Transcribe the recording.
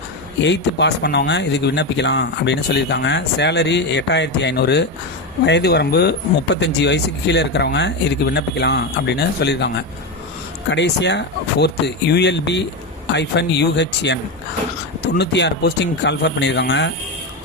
Eighth pass பண்ணவங்க இதுக்கு விண்ணப்பிக்கலாம் அப்படின்னு சொல்லியிருக்காங்க. சேலரி 8500. வயது வரம்பு 35 வயசுக்கு கீழே இருக்கிறவங்க இதுக்கு விண்ணப்பிக்கலாம் அப்படின்னு சொல்லியிருக்காங்க. கடைசியாக fourth ULB-UHN 96 posting call for பண்ணியிருக்காங்க.